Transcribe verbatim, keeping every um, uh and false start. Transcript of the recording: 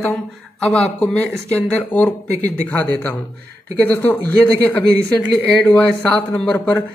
हूँ। अब आपको मैं इसके अंदर और पैकेज दिखा देता हूँ। ठीक है दोस्तों, ये देखें अभी रिसेंटली ऐड हुआ है सात नंबर पर।